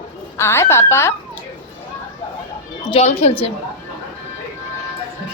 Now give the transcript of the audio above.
আয় পাপা, জল খেলছে।